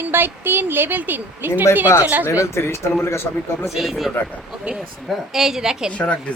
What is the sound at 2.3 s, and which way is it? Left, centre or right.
Speech, left.